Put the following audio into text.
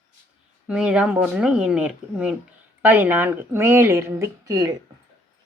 Me தான் போடணும், இன்னு இருக்குது மீன். 14 மேலிருந்து கீழ்.